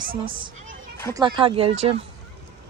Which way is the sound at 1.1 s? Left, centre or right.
Centre.